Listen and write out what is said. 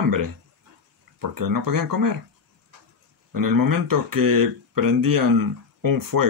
Hambre, porque no podían comer. En el momento que prendían un fuego,